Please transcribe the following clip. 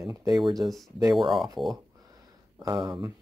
They were awful.